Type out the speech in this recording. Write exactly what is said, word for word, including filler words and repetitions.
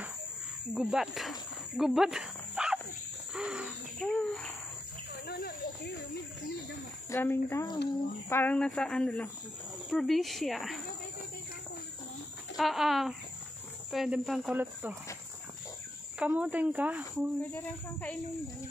Gubat. Gubat. Daming tao. Parang nasa ano lang. Probinsya. Ah, ah. Pwede pang kulot to. Kamoteng kahoy. Pwede rin siyang kainin.